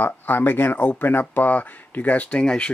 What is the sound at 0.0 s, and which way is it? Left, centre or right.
Speech, left.